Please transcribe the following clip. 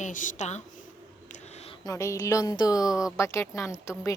ಇಷ್ಟ. ನೋಡಿ, ಇಲ್ಲೊಂದು ಬಕೆಟ್ ನಾನು ತುಂಬಿ.